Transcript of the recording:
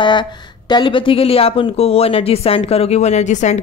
Telepathy के लिए आप उनको वो एनर्जी सेंड करोगे, वो एनर्जी सेंड।